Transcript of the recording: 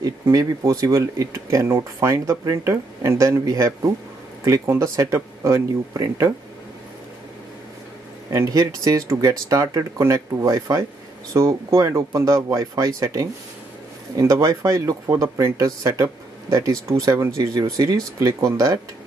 It may be possible it cannot find the printer, and then we have to click on the setup a new printer. And here it says to get started, connect to Wi-Fi. So go and open the Wi-Fi setting. In the Wi-Fi, look for the printer setup, that is 2700 series. Click on that.